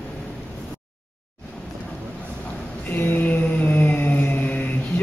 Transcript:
非